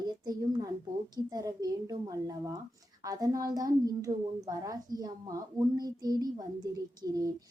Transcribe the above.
பயத்தையும் நான் போக்கி தர வேண்டும் அல்லவா? அதனால்தான் இன்று உன் வராகி அம்மா உன்னை தேடி வந்திருக்கிறேன்.